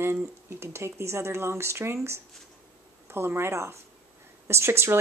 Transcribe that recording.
Then you can take these other long strings, pull them right off. This trick's really